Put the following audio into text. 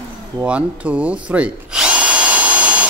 1 2 3។